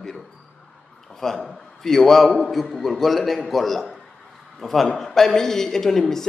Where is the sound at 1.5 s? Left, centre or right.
Centre.